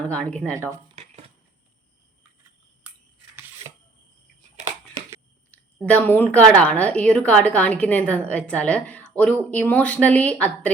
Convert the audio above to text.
കാണിക്കുന്നത് കേട്ടോ. The moon കാർഡാണ്. ഈ ഒരു കാർഡ് കാണിക്കുന്നത് എന്താണെന്ന് വെച്ചാൽ ഒരു ഇമോഷണലി അത്ര.